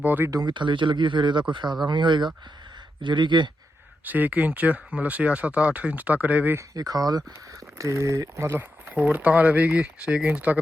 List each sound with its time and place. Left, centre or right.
0.0 s speech: right
0.3 s speech: right
0.5 s speech: right
4.0 s speech: right
6.7 s speech: right
7.8 s speech: right
9.0 s speech: centre